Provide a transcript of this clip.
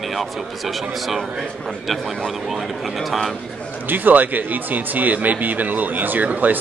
Any outfield position, so I'm definitely more than willing to put in the time. Do you feel like at AT&T it may be even a little easier to play